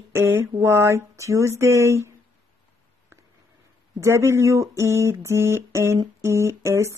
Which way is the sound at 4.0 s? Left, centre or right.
Right.